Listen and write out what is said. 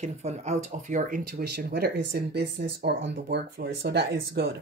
From out of your intuition, whether it's in business or on the work floor. So that is good.